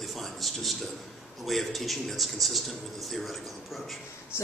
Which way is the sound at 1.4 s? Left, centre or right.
Centre.